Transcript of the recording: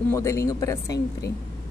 modelinho para sempre.